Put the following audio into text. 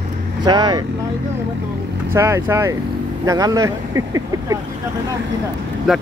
ใช่ ไรเดอร์มาส่ง ใช่ใช่อย่างนั้นเลย จากที่จะไปนั่งกินอ่ะ อยาก